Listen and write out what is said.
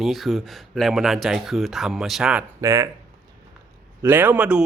นี้คือแรงบันดาลใจคือธรรมชาตินะฮะ แล้วมาดู